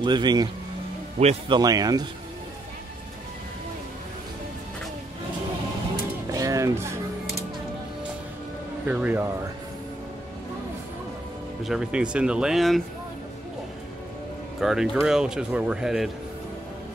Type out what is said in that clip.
Living with the land. And here we are. There's everything that's in the land. Garden Grill, which is where we're headed.